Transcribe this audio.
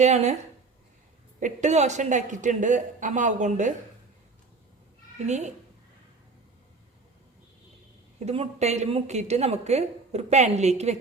ആണ് 8 ദോശ ഉണ്ടാക്കിയിട്ടുണ്ട് ആ മാവ് കൊണ്ട്. ഇനി ഇത് മുട്ടയിൽ മുക്കിയിട്ട് നമുക്ക് ഒരു പാനിലേക്ക് വെക്കാം.